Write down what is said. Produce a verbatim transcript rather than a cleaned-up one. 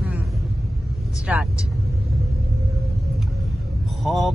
Start.